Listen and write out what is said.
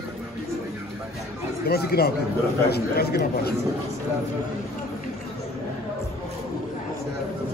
Dama si ginnaaw kii, dama si ginnaaw.